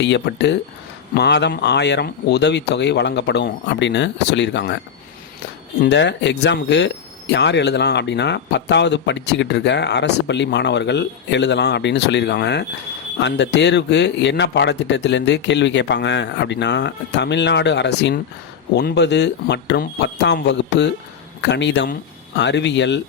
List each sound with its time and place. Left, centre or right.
0.0 s speech: left
5.8 s speech: left